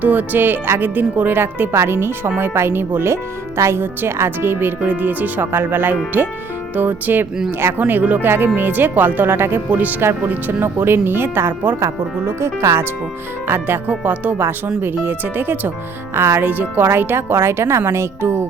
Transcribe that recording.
হচ্ছে আগের দিন করে রাখতে পারিনি, সময় পাইনি বলে, তাই হচ্ছে আজকেই বের করে দিয়েছি সকালবেলায় উঠে। তো হচ্ছে এখন এগুলোকে আগে মেজে কলতলাটাকে পরিষ্কার পরিচ্ছন্ন করে নিয়ে তারপর কাপড়গুলোকে কাচবো। আর দেখো কত বাসন বেরিয়েছে, দেখেছো? আর এই যে কড়াইটা না মানে একটু